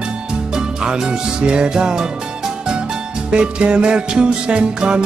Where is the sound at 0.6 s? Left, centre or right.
Centre.